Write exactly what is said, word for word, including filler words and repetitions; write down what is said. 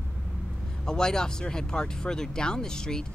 A white officer had parked further down the street.